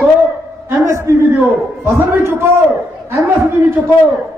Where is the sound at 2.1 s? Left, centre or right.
Right.